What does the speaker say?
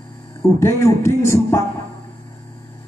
U dei u dieng sympat.